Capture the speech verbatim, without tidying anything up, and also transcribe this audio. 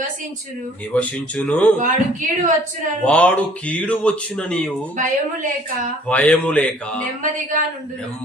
నివసించును. నివసించును. వాడు కీడు వచ్చునను వాడు కీడు వచ్చిన నీవు భయము లేక భయము లేక నెమ్మదిగా నుండును.